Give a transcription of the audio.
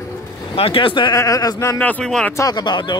I guess there's nothing else we want to talk about, though.